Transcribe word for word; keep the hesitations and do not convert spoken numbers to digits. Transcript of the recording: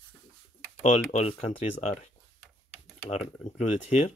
All, all countries are, are included here.